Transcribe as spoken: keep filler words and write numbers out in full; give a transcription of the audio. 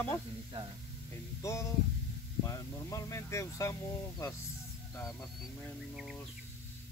Fertilizada. En todo, normalmente usamos hasta más o menos.